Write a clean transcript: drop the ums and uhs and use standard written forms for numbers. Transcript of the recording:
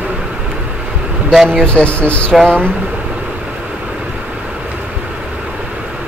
Then you say system.